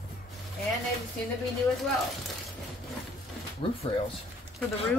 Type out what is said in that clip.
And they seem to be new as well. Roof rails. For the roof.